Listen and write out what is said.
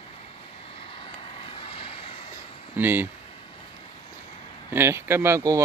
Niin. Ehkä mä kuvaan.